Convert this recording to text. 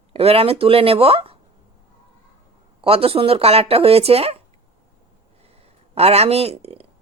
এবার আমি তুলে নেব। কত সুন্দর কালারটা হয়েছে। আর আমি